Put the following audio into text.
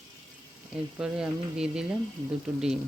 এরপরে আমি দিয়ে দিলাম দুটো ডিম।